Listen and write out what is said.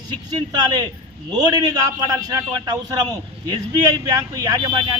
శిక్షించాలి. మోడీని కాపాడాల్సినటువంటి అవసరము ఎస్బీఐ బ్యాంకు యాజమాన్యానికి.